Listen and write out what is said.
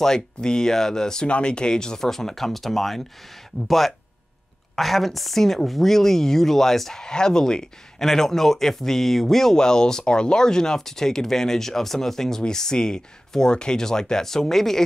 Like the Tsunami cage is the first one that comes to mind, but I haven't seen it really utilized heavily, and I don't know if the wheel wells are large enough to take advantage of some of the things we see for cages like that. So maybe a